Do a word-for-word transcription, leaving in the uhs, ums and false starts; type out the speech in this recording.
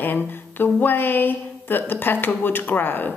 In the way that the petal would grow.